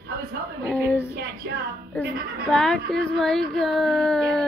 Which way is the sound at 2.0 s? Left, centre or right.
Centre.